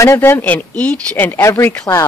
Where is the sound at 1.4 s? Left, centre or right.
Left.